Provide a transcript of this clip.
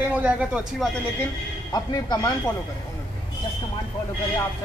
हो जाएगा तो अच्छी बात है, लेकिन अपनी कमांड फॉलो करें ओनर की। Just command follow करें आप।